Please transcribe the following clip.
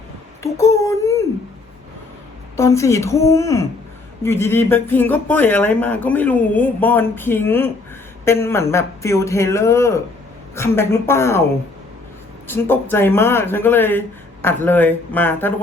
ทุกคน ตอน4 ทุ่ม อยู่ดีๆแบ็คพิงก็ปล่อยอะไรมาก็ไม่รู้ Born Pink เป็นเหมือนแบบ feel trailer comeback หรือเปล่า ฉันตกใจมาก ฉันก็เลยอัดเลยมาถ้าทุก